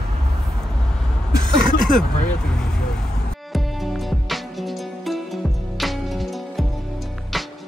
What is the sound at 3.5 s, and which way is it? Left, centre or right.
Music, centre.